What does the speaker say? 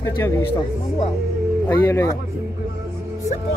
Que eu tinha visto, ó. Aí ele aí, ó.